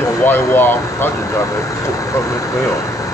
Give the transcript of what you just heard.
我挖一挖，它检查没有。